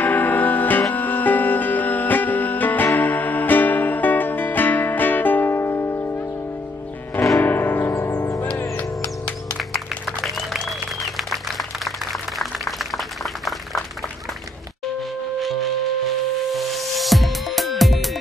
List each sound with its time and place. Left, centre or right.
0.0 s music: left
5.6 s music: left
7.3 s music: left
11.1 s music: centre
16.5 s music: centre